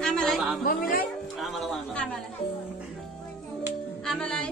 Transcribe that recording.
आमालाई, मम्मीलाई, आमालाई, आमालाई। आमालाई।